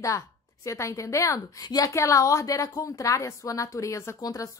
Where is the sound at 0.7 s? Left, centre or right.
Left.